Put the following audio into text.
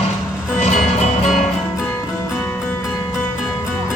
(no speech)